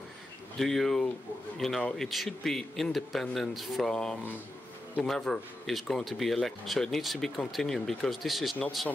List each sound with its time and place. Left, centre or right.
0.6 s speech: centre